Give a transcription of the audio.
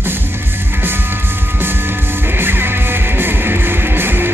(no speech)